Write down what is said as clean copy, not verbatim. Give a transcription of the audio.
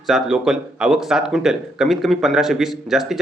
7 local, आवक 7 quintal, कमीत कमी 1520, जास्तीत.